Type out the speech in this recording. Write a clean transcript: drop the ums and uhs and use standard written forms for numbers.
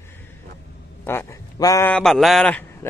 Đấy. Và bản lề này.